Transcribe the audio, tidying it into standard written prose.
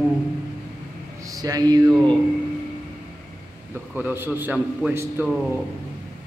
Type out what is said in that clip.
Se han ido, los corozos se han puesto.